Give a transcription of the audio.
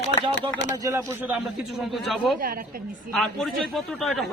সবাই যাওয়ার দরকার না, জেলা পরিষদ আমরা কিছু সংখ্যক যাবো। আর পরিচয়পত্রটা এটা।